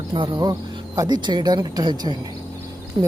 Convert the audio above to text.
అది చేయడానికి ట్రై చేయండి.